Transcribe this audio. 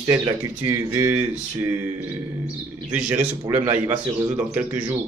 De la Culture veut gérer ce problème-là, il va se résoudre dans quelques jours.